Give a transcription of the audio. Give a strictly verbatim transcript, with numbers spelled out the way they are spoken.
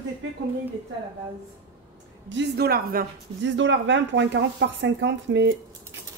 D P, combien il était à la base? dix dollars vingt. dix dollars vingt pour un quarante par cinquante, mais.